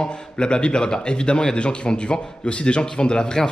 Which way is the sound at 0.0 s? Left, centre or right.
Left.